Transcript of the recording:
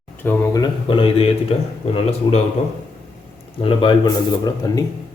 So முதல்ல இப்போ நான் இதை ஏற்றிட்டேன். கொஞ்சம் நல்லா சூடாகட்டும். நல்லா பாயில் பண்ணதுக்கப்புறம் தண்ணி.